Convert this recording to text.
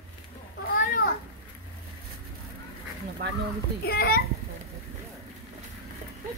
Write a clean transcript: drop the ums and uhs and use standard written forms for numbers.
បាច់ញោមទី។